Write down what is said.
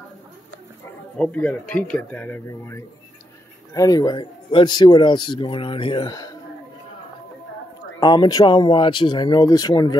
Hope you got a peek at that, everybody. Anyway, let's see what else is going on here. Armitron watches. I know this one